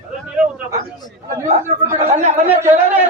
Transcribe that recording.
ಮೊನ್ನೆ ಮೊನ್ನೆ.